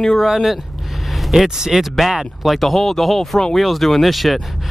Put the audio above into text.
You were riding it, it's bad. Like the whole front wheel's doing this shit.